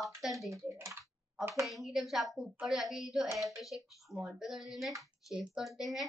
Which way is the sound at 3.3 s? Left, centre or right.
Right.